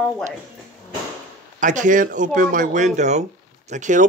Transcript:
Hallway. I can't open my window. I can't open.